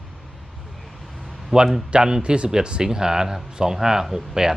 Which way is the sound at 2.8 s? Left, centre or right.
Centre.